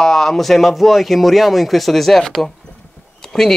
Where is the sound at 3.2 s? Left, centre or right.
Centre.